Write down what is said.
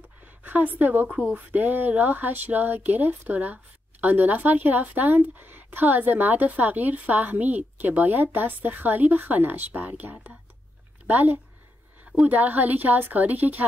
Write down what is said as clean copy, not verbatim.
خسته و کوفته راهش را گرفت و رفت. آن دو نفر که رفتند، تازه مرد فقیر فهمید که باید دست خالی به خانه‌اش برگردد. بله، او در حالی که از کاری که